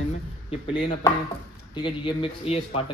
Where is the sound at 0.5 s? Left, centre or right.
Centre.